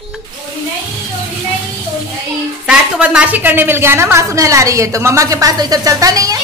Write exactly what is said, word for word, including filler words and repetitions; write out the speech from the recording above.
शायद को बदमाशी करने मिल गया ना, मासूम नहला रही है तो मम्मा के पास तो ये सब चलता नहीं है।